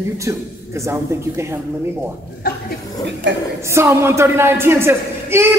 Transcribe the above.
You too, because I don't think you can handle any more. Psalm 139:10 says, even